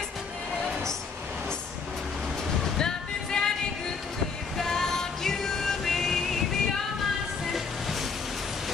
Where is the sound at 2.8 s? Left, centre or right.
Centre.